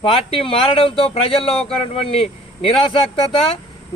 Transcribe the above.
Party మారడంతో ప్రజల్లో ఒకటువంటి నిరాసక్తత.